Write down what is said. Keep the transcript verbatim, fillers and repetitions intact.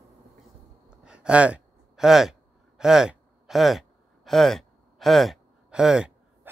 Hey, hey, hey, hey, hey, hey, hey.